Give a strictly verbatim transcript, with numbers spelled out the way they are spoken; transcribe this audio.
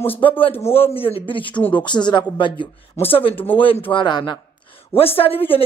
Bobi Wine tumuweewo miliyoni bbiri kitundu okusinziira ku Bajjo. Museveni tumuweewo emitwalo ana. Western Region.